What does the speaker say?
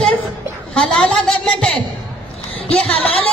सिर्फ हलाला गवर्नमेंट है, ये हलाले।